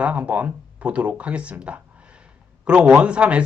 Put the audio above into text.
한번 보도록 하겠습니다. 그럼 원삼.